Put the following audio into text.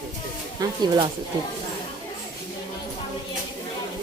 Ha, ki wa la su tu.